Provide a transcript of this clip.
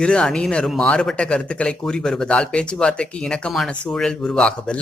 இரு அணியினரும் மாறுபட்ட கருத்துக்களை கூறி வருவதால் பேச்சுவார்த்தைக்கு இணக்கமான சூழல் உருவாகவில்லை.